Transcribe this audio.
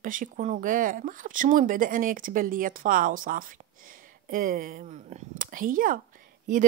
باش يكونوا كاع، ما عرفتش. المهم بعدا أنا كتبان ليا طفاها وصافي. هي.